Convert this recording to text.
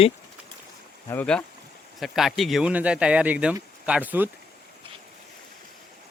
हा बघा, असं काठी घेऊनच आहे तयार एकदम काडसूत.